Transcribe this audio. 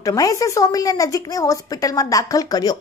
મહેશે સોમિલને નજીકની હોસ્પિટલમાં દાખલ કર્યો.